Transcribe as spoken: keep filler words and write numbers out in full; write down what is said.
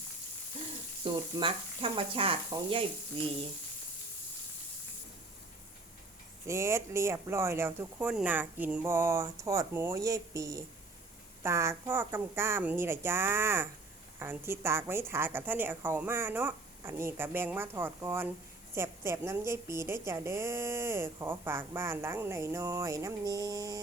สูตรหมักธรรมชาติของยายปี เสร็จเรียบร้อยแล้วทุกคนน่ากินบอทอดหมูยายปี ตากพ่อกำกามนี่แหละจ้า อันที่ตากไว้ถากับท่านเนี่ยเอาเขามาเนาะอันนี้ก็แบ่งมาทอดก่อนแสบๆน้ำยายปีได้อจ้าเด้อขอฝากบ้านหลังหน่อยๆน้ำเนี้ย